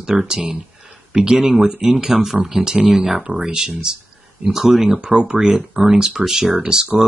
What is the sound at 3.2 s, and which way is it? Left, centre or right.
Speech, right.